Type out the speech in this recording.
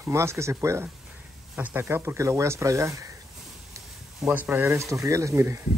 Más que se pueda hasta acá porque lo voy a sprayar. Voy a sprayar estos rieles, mire.